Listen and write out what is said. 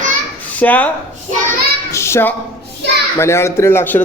ഷ. ഷ. മലയാളത്തിലുള്ള അക്ഷര.